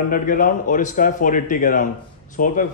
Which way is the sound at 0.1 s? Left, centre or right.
Left.